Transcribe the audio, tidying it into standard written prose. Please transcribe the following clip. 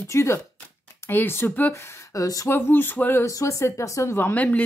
Et il se peut, soit vous, soit cette personne, voire même les